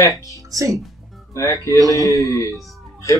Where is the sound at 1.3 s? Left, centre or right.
Left.